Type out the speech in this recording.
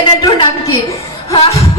नाम की। हाँ।